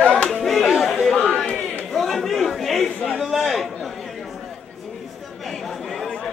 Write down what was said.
Knee the leg.